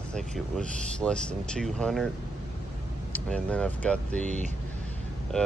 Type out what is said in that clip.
I think it was less than 200. And then I've got the